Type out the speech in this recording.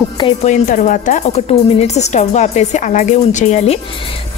Cook అయిపోయిన తర్వాత ఒక 2 మినిట్స్ స్టవ్ ఆపేసి అలాగే ఉంచేయాలి.